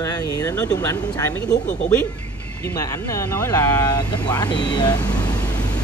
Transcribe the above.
Nói chung là ảnh cũng xài mấy cái thuốc phổ biến, nhưng mà ảnh nói là kết quả thì.